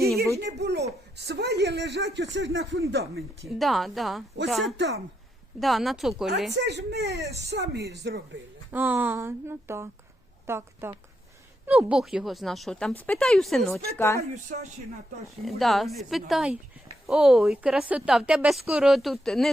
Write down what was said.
Її ж не було. Сваї лежать оце ж на фундаменті. Оце там. Да, на цоколі. А це ж ми самі зробили. А, ну так. Ну, Бог його зна, що там. Спитай у синочка. Спитаю Саші, Наташі, може, Да, вони спитай. Ой, красота, в тебе скоро тут не.